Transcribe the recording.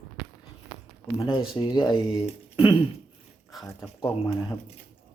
ผมไม่ได้ซื้อไอ้ ขาจับกล้องมานะครับ